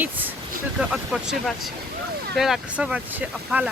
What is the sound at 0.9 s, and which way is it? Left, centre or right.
Speech, centre.